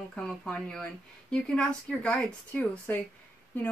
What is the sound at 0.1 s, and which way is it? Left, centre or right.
Speech, centre.